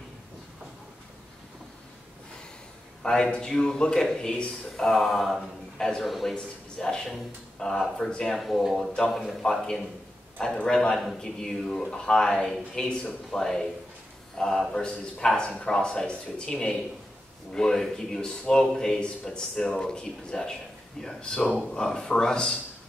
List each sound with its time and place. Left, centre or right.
3.0 s a man's voice: centre
8.4 s a man's voice: centre
9.4 s a man's voice: centre